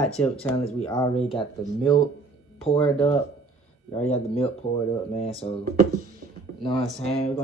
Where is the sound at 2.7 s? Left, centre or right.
Centre.